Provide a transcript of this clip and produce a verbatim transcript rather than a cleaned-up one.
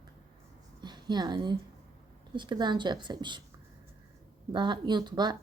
Yani keşke daha önce yapsaymışım. Daha YouTube'a.